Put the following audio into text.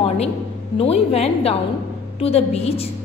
Morning, Noe went down to the beach.